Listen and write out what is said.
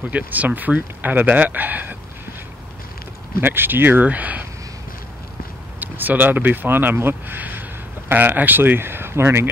We'll get some fruit out of that next year. So that'll be fun. I'm actually learning.